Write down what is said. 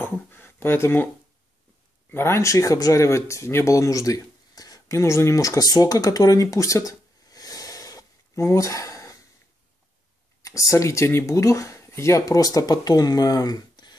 Поэтому раньше их обжаривать не было нужды. Мне нужно немножко сока, который они пустят. Вот. Солить я не буду. Я просто потом.